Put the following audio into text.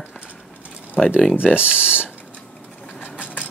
by doing this.